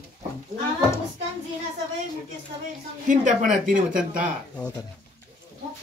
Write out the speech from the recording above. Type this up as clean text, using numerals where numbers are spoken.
आमा मुस्कान, जिना सबै, मुकेश सबै। तिनटा पना दिने भन्छन् त। हो त।